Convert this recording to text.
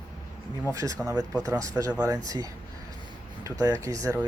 Mimo wszystko, nawet po transferze Walencji, tutaj jakieś 0.